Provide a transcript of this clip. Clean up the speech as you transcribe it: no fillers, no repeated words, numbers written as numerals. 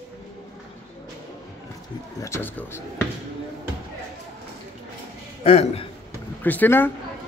Let us go. And Christina?